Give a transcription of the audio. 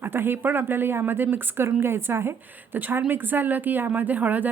आता हे पण आपल्याला यामध्ये मिक्स करून घ्यायचं आहे. तर छान मिक्स झालं की यामध्ये हळद.